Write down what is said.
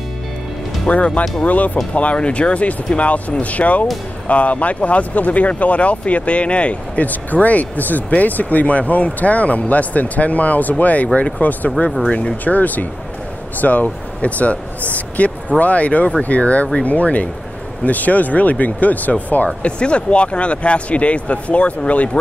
We're here with Michael Rullo from Palmyra, New Jersey, just a few miles from the show. Michael, how's it feel to be here in Philadelphia at the ANA? It's great. This is basically my hometown. I'm less than 10 miles away, right across the river in New Jersey. So it's a skip ride over here every morning. And the show's really been good so far. It seems like walking around the past few days, the floor's been really